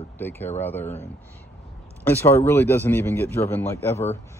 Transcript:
Daycare rather. And this car really doesn't even get driven like ever.